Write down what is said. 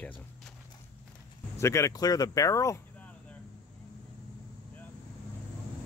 Is it going to clear the barrel? Get out of there. Yeah.